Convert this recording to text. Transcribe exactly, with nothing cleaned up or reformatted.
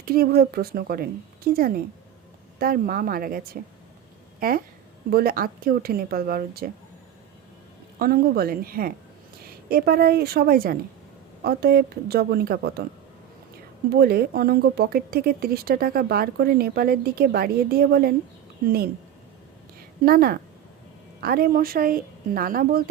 উদ্গ্রীব হয়ে প্রশ্ন করেন, কি জানে? তার মা মারা গেছে। অ্যাঁ বলে আঁতকে ওঠে নেপাল বাড়ুজ্যে। অনঙ্গ বলেন, হ্যাঁ, এ পাড়ায় সবাই জানে, অতএব যবনিকা পতন। বলে অনঙ্গ পকেট থেকে তিরিশটা টাকা বার করে নেপালের দিকে বাড়িয়ে দিয়ে বলেন, নিন। না না, আরে মশাই, নানা বলতে।